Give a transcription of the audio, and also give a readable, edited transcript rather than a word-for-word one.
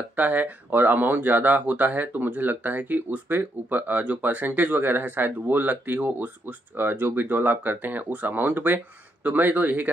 लगता है और अमाउंट ज़्यादा होता है तो मुझे लगता है कि उस पर ऊपर जो परसेंटेज वगैरह है शायद वो लगती हो उस जो विड्रॉल आप करते हैं उस अमाउंट पे। तो मैं तो यही।